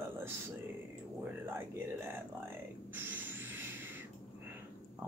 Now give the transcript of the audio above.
Let's see, where did I get it at? Like, I